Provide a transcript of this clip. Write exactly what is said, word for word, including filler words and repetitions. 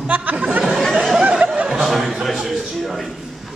Ще він знаєш, що G R E.